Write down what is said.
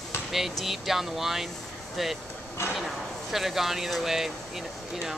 Made deep down the line that, you know, could have gone either way. You know.